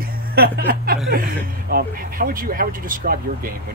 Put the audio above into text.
How would you describe your game when